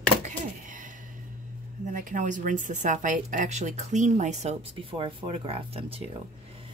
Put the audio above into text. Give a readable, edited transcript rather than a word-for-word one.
Okay. And then I can always rinse this off. I actually clean my soaps before I photograph them too.